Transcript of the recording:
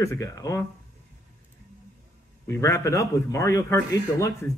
Ago. We wrap it up with Mario Kart 8 Deluxe's.